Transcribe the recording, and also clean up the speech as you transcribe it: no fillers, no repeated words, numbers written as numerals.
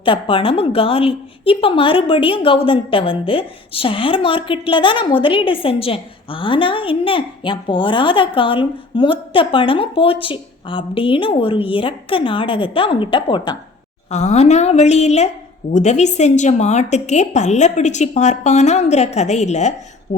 பணமும் காலி. இப்போ மறுபடியும் கௌதம்கிட்ட வந்து ஷேர் மார்க்கெட்டில் தான் நான் முதலீடு செஞ்சேன், ஆனால் என்ன என் போராத காலம் மொத்த பணமும் போச்சு அப்படின்னு ஒரு இரக்க நாடகத்தை அவங்கிட்ட போட்டான். ஆனால் வெளியில் உதவி செஞ்ச மாட்டுக்கே பல்ல பிடிச்சி பார்ப்பானாங்கிற கதையில்.